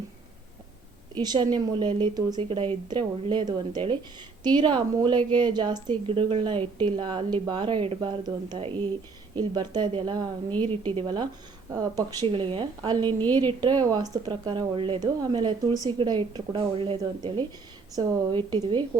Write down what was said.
ಈಶಾನ್ಯ ಮೂಲೆಯಲ್ಲಿ ತುಳಸಿ ಗಿಡ ಇದ್ದರೆ ಒಳ್ಳೆಯದು ಅಂತೇಳಿ. ತೀರಾ ಆ ಮೂಲೆಗೆ ಜಾಸ್ತಿ ಗಿಡಗಳನ್ನ ಇಟ್ಟಿಲ್ಲ, ಅಲ್ಲಿ ಭಾರ ಇಡಬಾರ್ದು ಅಂತ. ಇಲ್ಲಿ ಬರ್ತಾ ಇದೆಯಲ್ಲ, ನೀರು ಇಟ್ಟಿದ್ದೀವಲ್ಲ ಪಕ್ಷಿಗಳಿಗೆ, ಅಲ್ಲಿ ನೀರಿಟ್ಟರೆ ವಾಸ್ತು ಪ್ರಕಾರ ಒಳ್ಳೆಯದು. ಆಮೇಲೆ ತುಳಸಿ ಗಿಡ ಇಟ್ಟರು ಕೂಡ ಒಳ್ಳೆಯದು ಅಂತೇಳಿ ಸೊ ಇಟ್ಟಿದ್ವಿ.